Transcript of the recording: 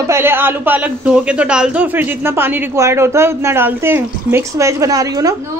पहले आलू पालक धो के तो डाल दो, फिर जितना पानी रिक्वायर्ड होता है उतना डालते हैं। मिक्स वेज बना रही हूँ ना।